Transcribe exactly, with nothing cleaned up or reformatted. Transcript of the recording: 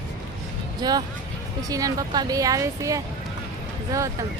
જો, ખુશીના પપ્પા બે આવે છે. જો તમે.